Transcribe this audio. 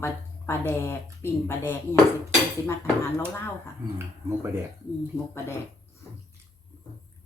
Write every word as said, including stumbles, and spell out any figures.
ปลาปลาแดกปิ้งปลาแดกอหย่างสิสิมักอาหารเล่าๆค่ะ อืมหมกปลาแดก อืมหมกปลาแดก